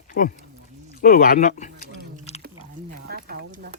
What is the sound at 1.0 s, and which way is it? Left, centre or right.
Speech, left.